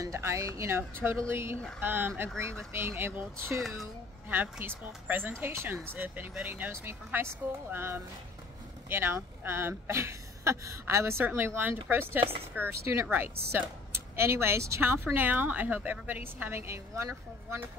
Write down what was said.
I, you know, totally agree with being able to have peaceful presentations. If anybody knows me from high school, I was certainly one to protest for student rights. So anyways, ciao for now. I hope everybody's having a wonderful, wonderful